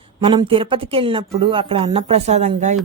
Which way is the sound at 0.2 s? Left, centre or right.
Centre.